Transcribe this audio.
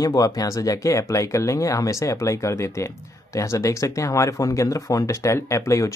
वो आप यहाँ से जाके अप्लाई कर लेंगे। हम इसे अप्लाई कर देते हैं। तो यहाँ से देख सकते हैं हमारे फ़ोन के अंदर font style apply हो।